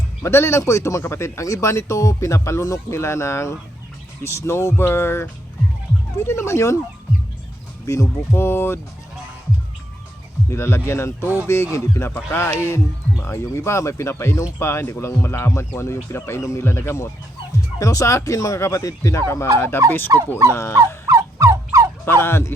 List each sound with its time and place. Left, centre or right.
0.2 s speech: left
3.0 s speech: left
7.9 s speech: left
10.5 s speech: left
20.1 s speech: right
20.5 s speech: left
20.7 s fowl: right
22.0 s speech: left